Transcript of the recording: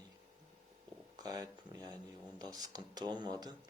O gayet yani onda sıkıntı olmadı.